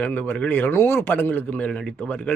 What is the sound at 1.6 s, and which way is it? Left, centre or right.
Speech, left.